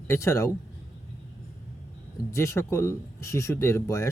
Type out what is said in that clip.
এছাড়াও যে সকল শিশুদের বয়স